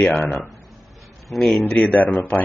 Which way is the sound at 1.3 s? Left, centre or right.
Centre.